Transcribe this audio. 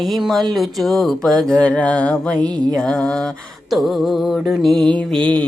మహిమలు చూపగరావయ్యా, తోడు నీవే.